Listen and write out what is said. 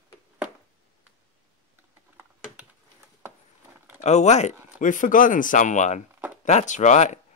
Oh wait, we've forgotten someone. That's right.